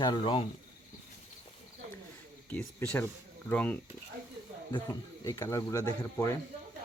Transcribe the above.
রং, কি স্পেশাল রং। দেখুন এই কালারগুলো দেখার পরে।